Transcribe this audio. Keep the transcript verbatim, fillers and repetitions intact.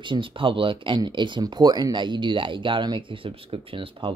Public, and it's important that you do that. You gotta make your subscriptions public.